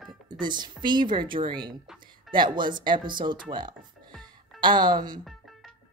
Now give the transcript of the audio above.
This fever dream that was episode 12.